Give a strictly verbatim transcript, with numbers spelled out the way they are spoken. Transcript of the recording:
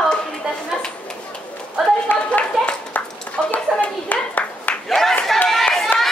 お送りいたします。踊り子気をつけ、お客様にいる。よろしくお願いします。